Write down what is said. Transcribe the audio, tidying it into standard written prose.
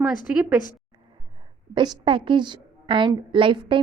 ಮಾಸ್ಟ್ರಿಗೆ best package and life time.